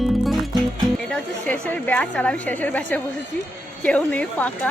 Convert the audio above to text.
এটা হচ্ছে শেষের ব্যাচ, আর আমি শেষের ব্যাচে বসেছি, কেউ নেই, ফাঁকা।